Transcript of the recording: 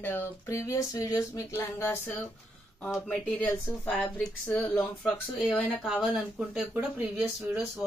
Previous videos మీకు langas, materials, fabrics, long frocks ఏవైనా కావాలనుకుంటే కూడా ప్రీవియస్ వీడియోస్.